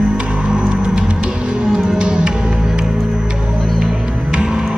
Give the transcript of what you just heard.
(no speech)